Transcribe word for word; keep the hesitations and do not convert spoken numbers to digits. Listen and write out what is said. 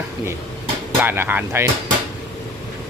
นี่ ร้านอาหารไทย